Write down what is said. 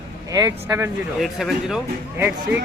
870। 870। 86।